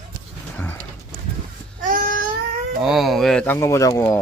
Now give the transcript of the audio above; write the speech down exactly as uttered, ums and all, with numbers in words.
어, 왜, 딴 거 보자고.